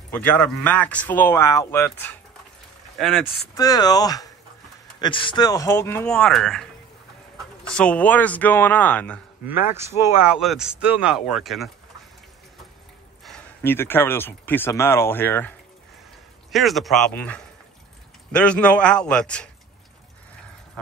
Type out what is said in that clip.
We got a MaxFlo outlet and it's still holding the water. So what is going on? MaxFlo outlet, it's still not working. Need to cover this piece of metal here. Here's the problem. There's no outlet.